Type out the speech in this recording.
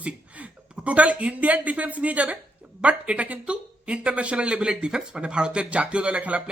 Singh. Total Indian defence নিয়ে যাবে, but এটা কিন্তু ইন্টারন্যাশনাল লেভেলের ডিফেন্স, মানে ভারতের জাতীয় দলে খেলা।